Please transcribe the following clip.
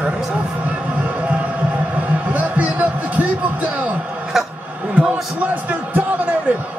Hurt himself? Will that be enough to keep him down? Who knows? Brock Lesnar dominated.